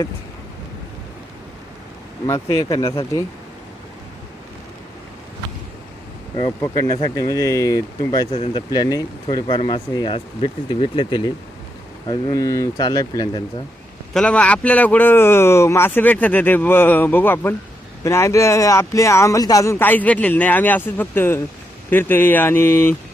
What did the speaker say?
मासे हे करण्यासाठी, पकडण्यासाठी म्हणजे तुंबायचा त्यांचा प्लॅन आहे. थोडेफार मासे आज भेटतील ते भेटले त्याले. अजून चाललाय प्लॅन त्यांचा. चला मग, आपल्याला कुठं मासे भेटतात ते बघू आपण. पण आम्हाला तर अजून काहीच भेटलेलं नाही. आम्ही असंच फक्त फिरतोय आणि.